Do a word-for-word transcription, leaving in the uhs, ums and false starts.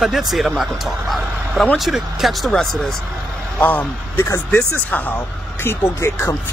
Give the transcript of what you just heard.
I did see it, I'm not gonna talk about it. But I want you to catch the rest of this, um, because this is how people get confused.